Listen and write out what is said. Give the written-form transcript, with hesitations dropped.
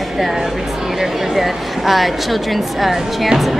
At the Ritz Theater for the Children's Chance.